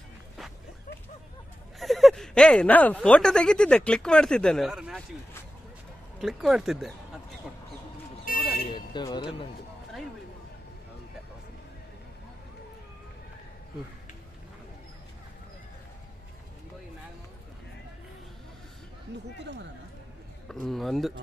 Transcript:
ಏ, ನಾ photo ತೆಗಿತಿದ್ದೆ, click ಮಾಡ್ತಿದ್ದೇನೆ, ಕ್ಲಿಕ್ ಮಾಡ್ತಿದ್ದೆ. ಒಂದು.